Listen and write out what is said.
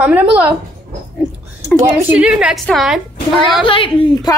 Comment down below what we should do next time. We're gonna play.